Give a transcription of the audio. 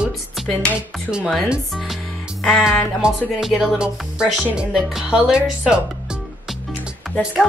It's been like 2 months, and I'm also gonna get a little freshen in the color, so let's go.